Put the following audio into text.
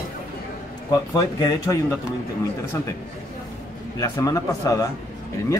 Fue que de hecho hay un dato muy, muy interesante. La semana pasada, el miércoles.